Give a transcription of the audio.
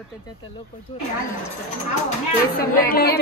જતા લોકો જોતા.